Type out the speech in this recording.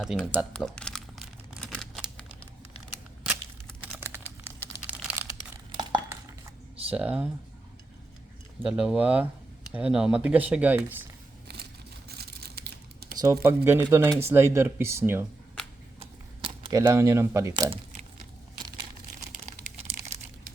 Natin ng tatlo. Isa, dalawa, ayan o, matigas siya guys. So pag ganito na yung slider piece nyo, kailangan nyo ng palitan.